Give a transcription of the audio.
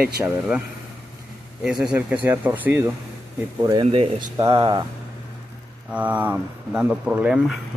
Derecha, ¿verdad? Ese es el que se ha torcido y por ende está dando problemas.